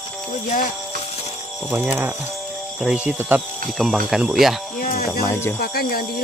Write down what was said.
Pokoknya tradisi tetap dikembangkan, Bu, ya. tetap Ya, jangan maju. Dilupakan, jangan.